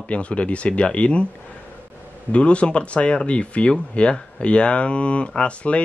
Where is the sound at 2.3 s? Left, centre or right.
Left.